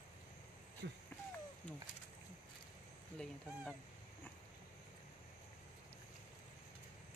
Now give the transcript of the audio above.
នោះលេងធ្វើមិនដឹង។